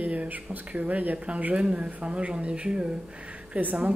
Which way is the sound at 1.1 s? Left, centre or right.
Right.